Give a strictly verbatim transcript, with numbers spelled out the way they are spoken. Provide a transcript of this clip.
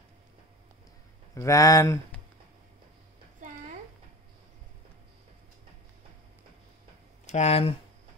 Van. Fan. Fan.